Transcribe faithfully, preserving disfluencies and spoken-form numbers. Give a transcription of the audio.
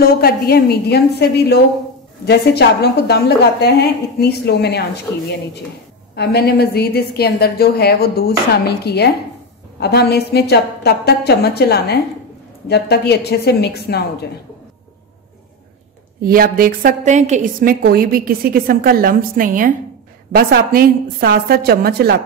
लो कर दिया है, मीडियम से भी लो, जैसे चावलों को दम लगाते हैं इतनी स्लो मैंने आंच की हुई है नीचे। अब मैंने मजीद इसके अंदर जो है वो दूध शामिल किया है। अब हमने इसमें तब तक चम्मच चलाना है जब तक ये अच्छे से मिक्स ना हो जाए। ये आप देख सकते हैं कि इसमें कोई भी किसी किस्म का लम्स नहीं है, बस आपने साथ साथ चम्मच चलाते।